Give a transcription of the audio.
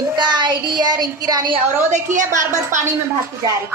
इनका आईडी है रिंकी रानी। और वो देखिए बार बार पानी में भाग के जा रही।